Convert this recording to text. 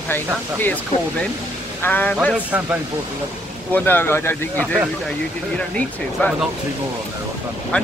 Campaigner, Piers Corbyn. And I don't campaign for celebrities. Well, no, I don't think you do. No, you don't need to. It's an oxymoron there or something. I